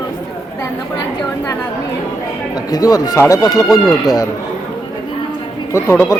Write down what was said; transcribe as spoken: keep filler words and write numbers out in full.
त्यांना पण आज जेवण जाणार नाही. किती वाजले? साडेपाचला कोण जेवतो यार? तो थोडंफार.